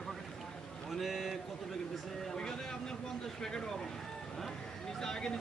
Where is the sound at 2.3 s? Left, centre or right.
Centre.